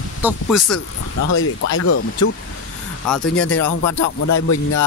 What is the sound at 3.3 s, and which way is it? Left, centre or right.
Speech, left.